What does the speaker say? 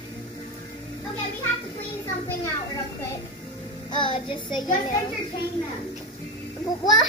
Okay, we have to clean something out real quick. Just so you Just know. Entertain them. What?